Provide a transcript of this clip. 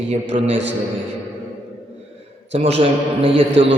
Є пронизливий. Це, може, не є теологічно.